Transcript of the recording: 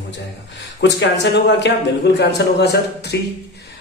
हो जाएगा। कुछ कैंसिल होगा क्या? बिल्कुल कैंसिल होगा सर, 3।